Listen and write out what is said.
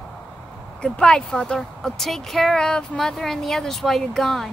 Goodbye, Father. I'll take care of Mother and the others while you're gone.